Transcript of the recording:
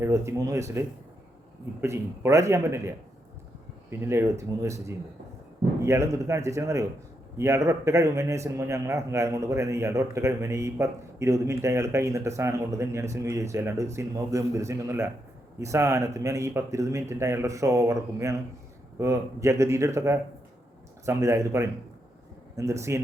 73 വയസ്സിൽ ഇപ്പോഴാണ് ചെയ്യാൻ പറ്റില്ല, പിന്നെ 73 വയസ്സിൽ ചെയ്യുന്നത്. ഇയാൾ എന്നിട്ട് കാണിച്ചെന്നറിയോ? ഇയാളുടെ ഒറ്റ കഴിവ് തന്നെ സിനിമ, ഞങ്ങൾ അഹങ്കാരം കൊണ്ട് പറയുന്നത്, ഇയാളുടെ ഒറ്റ കഴിവ് തന്നെ ഈ 20 മിനിറ്റ് അയാൾ കൈ നിട്ട സാധനം കൊണ്ട് തന്നെയാണ് സിനിമ വിജയിച്ചത്. അല്ലാണ്ട് സിനിമ ഗംഭീര സിനിമ ഒന്നുമല്ല. ഈ സാധനത്തിന്മേലാണ് ഈ 10-20 മിനിറ്റിന്റെ അയാളുടെ ഷോ വർക്കുമ്പോഴാണ്. ഇപ്പോൾ ജഗതിയുടെ അടുത്തൊക്കെ സംവിധായകർ പറയും എന്തൊരു സീൻ.